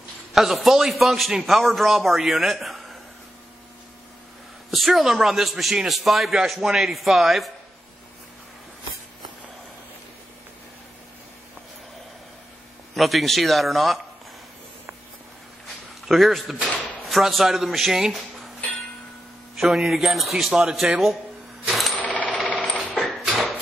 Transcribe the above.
Has a fully functioning power drawbar unit. The serial number on this machine is 5-185. I don't know if you can see that or not. So here's the front side of the machine, showing you again the T-slotted table.